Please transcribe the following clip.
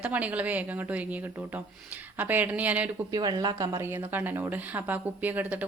പണികൾ വേഗം അങ്ങോട്ട് ഒരുങ്ങി കിട്ടും കേട്ടോ. അപ്പോൾ ഏട്ടന് ഞാനൊരു കുപ്പി വെള്ളമാക്കാൻ പറയുന്നു കണ്ണനോട്. അപ്പോൾ ആ കുപ്പിയൊക്കെ എടുത്തിട്ട്.